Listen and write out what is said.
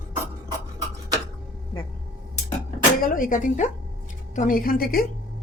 দেখো হয়ে গেল এই কাটিংটা। তো আমি এখান থেকে